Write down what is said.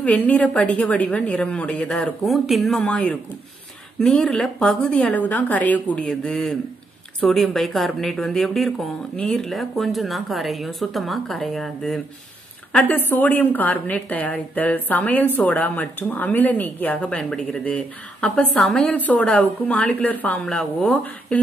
வெண்ணிற படிக வடிவ நிறமுடையதா இருக்கும், திண்மமா இருக்கும். நீர்ல பகுதி அளவு தான் கரையக்கூடியது. சோடியம் பைகார்பனேட் வந்து எப்படி இருக்கும்? நீர்ல கொஞ்சம் தான் கரையும், சுத்தமா கரையாது. அடுத்து சோடியம் கார்பனேட் தயாரித்தல் சமையல் சோடா மற்றும் அமில நீக்கியாக பயன்படுகிறது. அப்ப சமையல் சோடாவுக்கு மாலிகுலர் ஃபார்முலாவோ இல்ல